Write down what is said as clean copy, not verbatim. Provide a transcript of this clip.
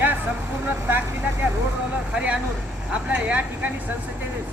या संपूर्ण ताकदीला त्या रोड रोलर खाली आणून आपल्या या ठिकाणी संसदेने.